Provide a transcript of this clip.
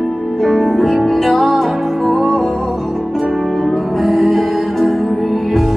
Weep not for memory.